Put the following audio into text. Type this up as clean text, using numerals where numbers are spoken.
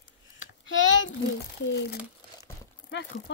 هدی. هدی. نکو.